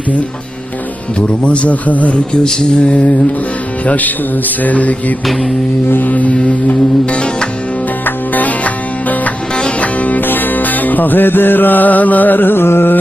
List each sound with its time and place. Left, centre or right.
1.3 s mantra: left
1.7 s mantra: left
2.4 s mantra: centre
2.9 s mantra: left
3.8 s music: left
4.6 s mantra: left
5.9 s music: left
7.0 s mantra: left
8.0 s music: left
10.2 s music: left